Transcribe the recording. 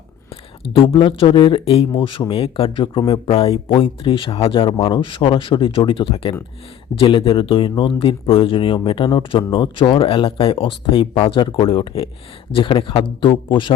দুবলার চরের এই মৌসুমে কার্যক্রমে প্রায় 35,000 মানুষ সরাসরি জড়িত থাকেন। জেলেদের দৈনন্দিন প্রয়োজনীয় মেটানোর জন্য চর এলাকায় অস্থায়ী বাজার গড়ে ওঠে, যেখানে খাদ্য, পোশাক।